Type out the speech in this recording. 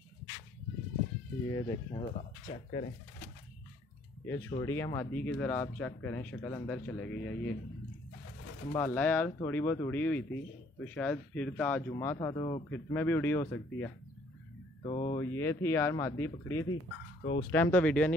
ये देखें ज़रा, चेक करें, ये छोड़ी है मादी की, ज़रा आप चेक करें, शक्ल अंदर चले गई है। ये संभाला यार, थोड़ी बहुत उड़ी हुई थी तो शायद फिर तो आज जुम्मा था तो फिर में भी उड़ी हो सकती है। तो ये थी यार मादी पकड़ी थी, तो उस टाइम तो वीडियो नहीं।